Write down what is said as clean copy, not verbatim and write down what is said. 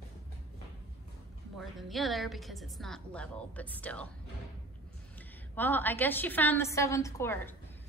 More than the other because it's not level, but still. Well, I guess you found the seventh cord.